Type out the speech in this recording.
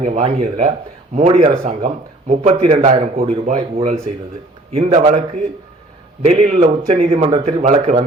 வாங்கியதில் மோடி அரசாங்கம் 32,000 கோடி ரூபாய் ஊழல் செய்தது. இந்த வழக்கு டெல்லியில் உள்ள உச்ச நீதிமன்றத்தில் வழக்கு.